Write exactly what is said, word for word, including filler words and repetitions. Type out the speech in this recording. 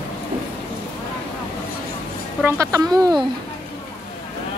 Kurang ketemu.